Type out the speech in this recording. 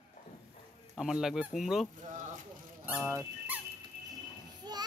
আমার লাগবে কুমড়ো আর।